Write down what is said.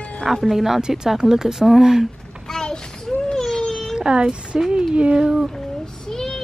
I'm finna get on TikTok and look at some. I see. I see you. I see.